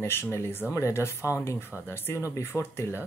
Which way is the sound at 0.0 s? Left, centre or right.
Left.